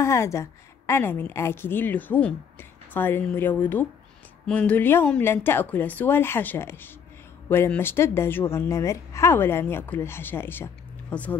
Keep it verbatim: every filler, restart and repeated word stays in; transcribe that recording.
هذا؟ أنا من آكلي اللحوم. قال المروض: منذ اليوم لن تأكل سوى الحشائش. ولما اشتد جوع النمر حاول أن يأكل الحشائش.